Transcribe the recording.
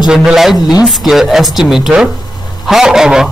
Generalized least square estimator. However,